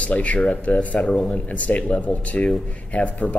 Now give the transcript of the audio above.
Legislature at the federal and state level to have provided.